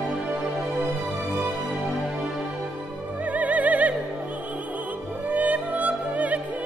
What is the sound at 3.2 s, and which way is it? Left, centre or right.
Music, right.